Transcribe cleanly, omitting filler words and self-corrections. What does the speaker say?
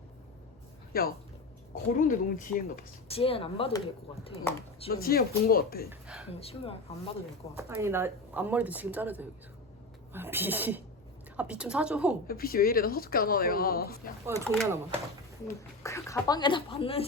야, 걸어온데 너무 지혜인 같았어. 지혜는 안 봐도 될 것 같아. 응. 나 지혜 본 거 같아. 응, 신발 안 봐도 될 것 같아. 아니, 나 앞머리도 지금 자르자 여기서. 아, 빗이. 아, 빗 좀 사줘. 야, 빛이 왜 이래? 나 사줄게 안 하 내가. 어, 종이 하나만. 그 가방에다 받는.